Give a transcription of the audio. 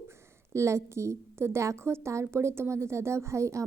Lucky. তো দেখো, তারপরে তোমাদের দাদা ভাই।